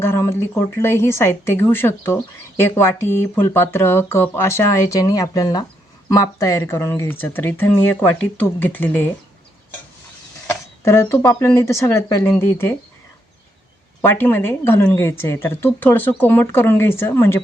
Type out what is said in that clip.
घरामधली कुठलंही साहित्य घेऊ शकतो. एक वाटी, फुलपात्र, कप अशा याच्याने आपल्याला माप तयार करून घ्यायचं. तर इथं मी एक वाटी तूप घेतलेले आहे. तर तूप आपल्याला इथं सगळ्यात पहिल्यांदा इथे वाटीमध्ये घालून घ्यायचं आहे. तर तूप थोडंसं कोमट करून घ्यायचं, म्हणजे.